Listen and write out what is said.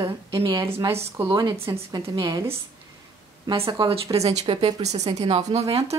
ml mais colônia de 150 ml. Mais sacola de presente PP por R$ 69,90.